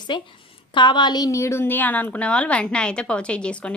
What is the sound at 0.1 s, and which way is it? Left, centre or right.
Speech, left.